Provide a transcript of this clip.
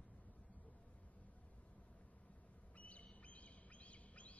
(no speech)